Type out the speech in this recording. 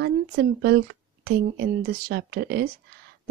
One simple thing in this chapter is